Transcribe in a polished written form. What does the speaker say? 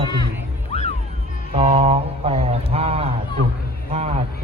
นาที 285.5